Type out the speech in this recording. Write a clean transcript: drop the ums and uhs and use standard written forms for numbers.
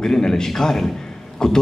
Grânele și carele, cu tot.